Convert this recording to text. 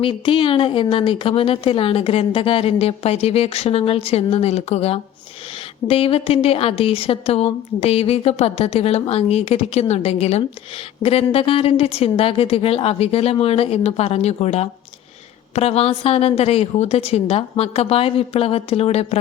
മിഥ്യയാണ് എന്ന നിഗമനത്തിലാണ് ഗ്രന്ഥകാരന്റെ പര്യവേക്ഷണങ്ങൾ ചെന്നു നിൽക്കുക. ദൈവത്തിന്റെ അധീശത്വവും ദൈവിക പദ്ധതികളും അംഗീകരിക്കുന്നുണ്ടെങ്കിലും ഗ്രന്ഥകാരന്റെ ചിന്താഗതികൾ അവികലമാണ് എന്ന് പറഞ്ഞുകൂടാ. പ്രവാസാനന്തര യഹൂദചിന്ത മക്കബായ വിപ്ലവത്തിലൂടെ.